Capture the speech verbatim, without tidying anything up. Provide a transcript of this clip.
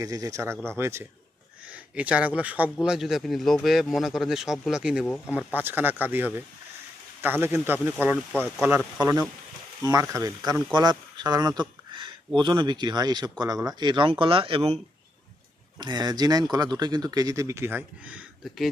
যে যে চারাগুলো হয়েছে, এই চারাগুলো সবগুলাই যদি আপনি লোভে মনে করেন যে সবগুলাকেই নেব, আমার পাঁচখানা কাঁদি হবে, তাহলে কিন্তু আপনি কলন কলার ফলনে মার খাবেন। কারণ কলা সাধারণত ওজনে বিক্রি হয় এইসব কলাগুলো। এই রং কলা এবং জিনাইন কলা দুটোই কিন্তু কেজিতে বিক্রি হয়। তো কেজি।